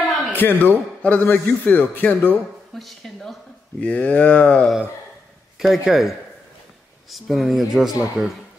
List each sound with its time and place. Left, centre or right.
0.3 s a man's voice: left
2.7 s speech: centre
3.8 s speech: centre
5.6 s speech: centre